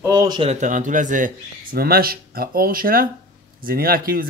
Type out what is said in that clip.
עור של הטרנטולה זה ממש העור שלה, זה נראה כאילו.